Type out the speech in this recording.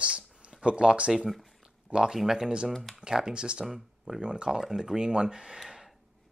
Hook lock safe locking mechanism, capping system, whatever you want to call it. And the green one.